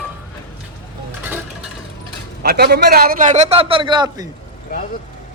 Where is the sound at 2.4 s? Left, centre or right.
Right.